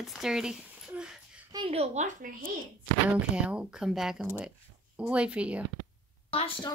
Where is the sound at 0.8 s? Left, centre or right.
Centre.